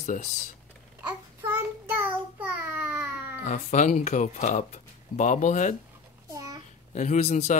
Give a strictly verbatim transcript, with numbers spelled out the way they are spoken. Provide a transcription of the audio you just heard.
This? A Funko Pop. A Funko Pop bobblehead? Yeah. And who's inside?